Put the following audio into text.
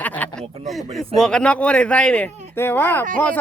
หมวกกันน็อกก็ไม่ได้ใส่ หมวกกันน็อกว่าได้ใส่เนี่ย แต่ว่าพอ